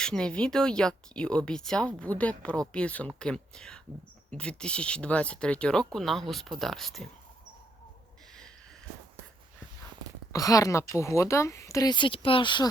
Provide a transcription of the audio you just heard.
Відео, як і обіцяв, буде про підсумки 2023 року на господарстві. Гарна погода 31.